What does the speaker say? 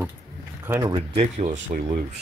Kind of ridiculously loose.